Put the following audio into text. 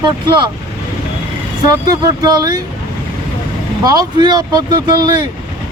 పట్ల శ్రద్ధ పెట్టాలి. మాఫియా పద్ధతుల్ని.